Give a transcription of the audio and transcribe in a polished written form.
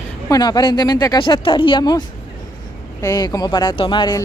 Bueno, aparentemente acá ya estaríamos como para tomar el